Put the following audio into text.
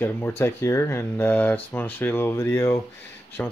Got a Mortech here, and I just want to show you a little video showing